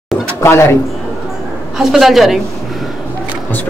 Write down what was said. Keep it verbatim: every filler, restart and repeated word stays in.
कहाँ जा रही हो? अस्पताल जा रही हूँ।